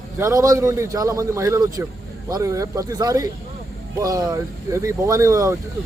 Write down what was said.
జహీరాబాద్ నుండి చాలామంది మహిళలు వచ్చారు. వారు ప్రతిసారి ఇది భవానీ.